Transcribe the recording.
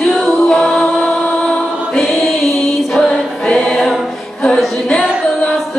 Do all things but fail, 'cause you never lost.